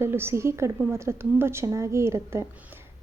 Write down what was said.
ಅದರಲ್ಲೂ ಸಿಹಿ ಕಡುಬು ಮಾತ್ರ ತುಂಬ ಚೆನ್ನಾಗಿ ಇರುತ್ತೆ.